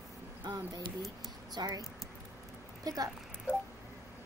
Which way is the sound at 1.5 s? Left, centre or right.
Right.